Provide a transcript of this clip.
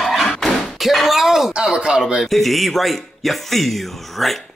Carrot! Avocado, baby. If you eat right, you feel right.